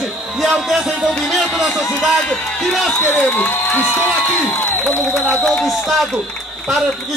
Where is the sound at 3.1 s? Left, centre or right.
Centre.